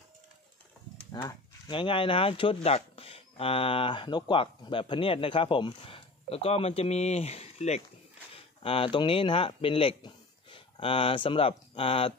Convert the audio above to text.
นะง่ายๆนะฮะชุดดัก นกกวักแบบพะเนียดนะครับผมแล้วก็มันจะมีเหล็ก ตรงนี้นะฮะเป็นเหล็ก สำหรับ